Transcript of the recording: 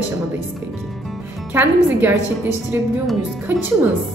Aşamadayız peki? Kendimizi gerçekleştirebiliyor muyuz? Kaçımız?